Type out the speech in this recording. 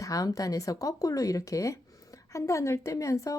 다음 단에서 거꾸로 이렇게 한 단을 뜨면서.